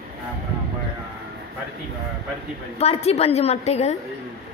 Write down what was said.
அப்புறம் பருத்தி பஞ்சு. பருத்தி பஞ்சு மட்டைகள்.